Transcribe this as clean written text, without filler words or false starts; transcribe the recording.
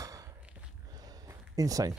Insane.